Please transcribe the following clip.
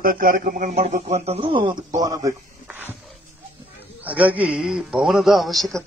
ಕಾರ್ಯಕ್ರಮಗಳು ಮಾಡಬೇಕು ಅಂತಂದ್ರೂ ಅದಕ್ಕೆ ಭವನ ಬೇಕು. ಹಾಗಾಗಿ ಭವನದ ಅವಶ್ಯಕತೆ.